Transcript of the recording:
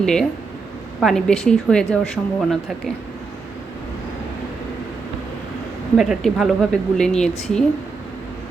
পানি বেশি হয়ে যাওয়ার সম্ভাবনা থাকে। ব্যাটারটি ভালোভাবে গুলে নিয়েছি।